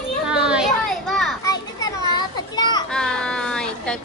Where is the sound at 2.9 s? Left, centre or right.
Centre.